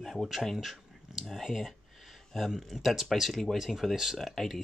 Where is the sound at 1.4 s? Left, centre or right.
Centre.